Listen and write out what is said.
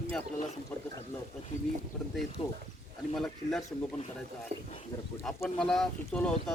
मी आपल्याला संपर्क साधला होता की मी इथपर्यंत येतो आणि मला खिल्लार संगोपन करायचं आहे. आपण मला सुचवलं होता.